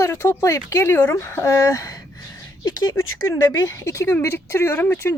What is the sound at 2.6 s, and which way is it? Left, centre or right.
Speech, left.